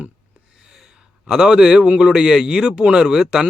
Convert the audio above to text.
அதாவது உங்களுடைய இருப்பு உணர்வு.